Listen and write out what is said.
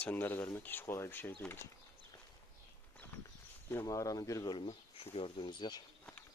Desenleri vermek hiç kolay bir şey değil. Yine mağaranın bir bölümü şu gördüğünüz yer.